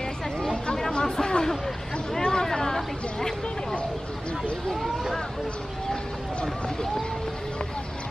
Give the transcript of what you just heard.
カメラマンさん。カメラマンさん戻ってきて。